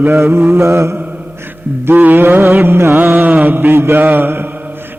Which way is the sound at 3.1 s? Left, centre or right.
Right.